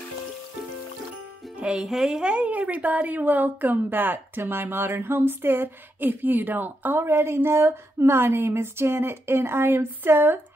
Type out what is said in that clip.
Hey, hey, hey, everybody. Welcome back to my modern homestead. If you don't already know, my name is Janet, and I am so